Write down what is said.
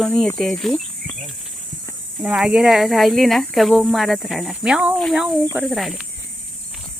येते ती आणि मागे राहिली ना का बोंब मारत राहणार, म्याव म्याव करत राहिले.